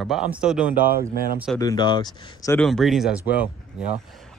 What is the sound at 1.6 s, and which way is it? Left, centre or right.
A man's voice, centre.